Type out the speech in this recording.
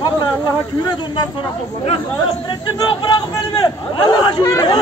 Allah'a küfür et, ondan sonra topla. Ettim yok, bırakın beni be. Allah'a küfür et.